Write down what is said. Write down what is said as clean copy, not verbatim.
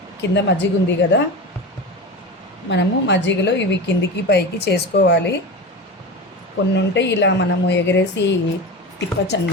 కింద మజ్జిగ ఉంది కదా, మనము మజ్జిగలో ఇవి కిందికి పైకి చేసుకోవాలి. కొన్ని ఉంటే ఇలా మనము ఎగరేసి తిప్పచ్చు.